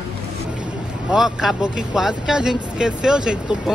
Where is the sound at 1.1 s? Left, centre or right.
Centre.